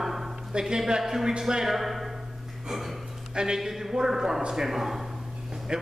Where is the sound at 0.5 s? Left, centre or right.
Centre.